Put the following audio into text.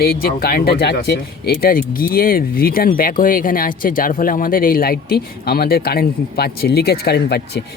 এই যে কারেন্টটা যাচ্ছে, এটা গিয়ে রিটার্ন ব্যাক হয়ে এখানে আসছে, যার ফলে আমাদের এই লাইটটি আমাদের কারেন্ট পাচ্ছে, লিকেজ কারেন্ট পাচ্ছে।